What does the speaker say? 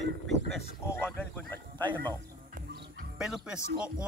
Pescou uma grande quantidade. Tá, irmão? Pedro pescou uma.